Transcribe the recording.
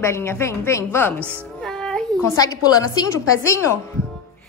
Belinha, vem, vem, vamos. Ai. Consegue pulando assim, de um pezinho?